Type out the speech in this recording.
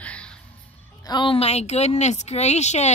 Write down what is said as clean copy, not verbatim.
Oh my goodness gracious.